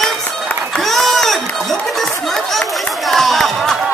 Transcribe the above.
Good! Look at the smirk on this guy.